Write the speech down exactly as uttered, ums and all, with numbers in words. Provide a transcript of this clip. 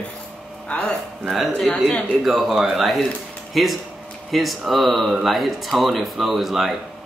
I Nah, it, it, it, it go hard. Like his his his uh like his tone and flow is like.